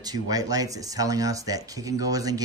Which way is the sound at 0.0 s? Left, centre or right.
Centre.